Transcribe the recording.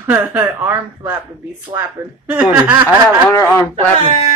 Arm flap would be slapping. Funny. I have underarm flapping.